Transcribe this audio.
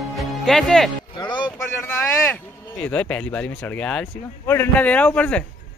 कैसे? चढ़ो ऊपर चढ़ना है। ये तो पहली बारी में चढ़ गया यार इसी का। वो डंडा दे रहा है ऊपर से।